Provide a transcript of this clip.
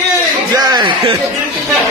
जय।